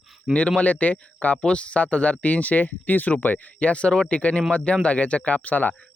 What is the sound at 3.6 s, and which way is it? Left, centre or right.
Speech, left.